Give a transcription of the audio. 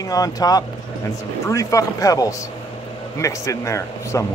On top and some Fruity fucking Pebbles mixed in there somewhere.